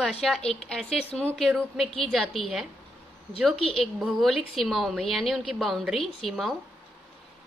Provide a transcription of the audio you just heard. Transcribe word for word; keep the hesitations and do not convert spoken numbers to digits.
भाषा एक ऐसे समूह के रूप में की जाती है जो कि एक भौगोलिक सीमाओं में, यानी उनकी बाउंड्री सीमाओं।